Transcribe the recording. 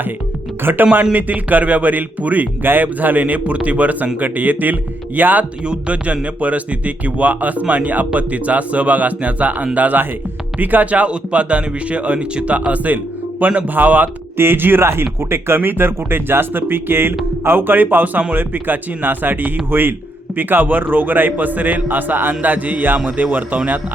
आहे. घटमांडणीतील करव्यावरील पुरी गायब झाल्याने पृथ्वीवर संकट येतील. यात युद्धजन्य परिस्थिती किंवा अस्मानी आपत्तीचा सहभाग असण्याचा अंदाज आहे. पिकाच्या उत्पादनाविषयी अनिश्चितता असेल, पण भावात तेजी राहील. कुठे कमी तर कुठे जास्त पीक येईल. अवकाळी पावसामुळे पिकाची नासाडीही होईल. पिकावर रोगराई पसरेल असा अंदाजही यामध्ये वर्तवण्यात.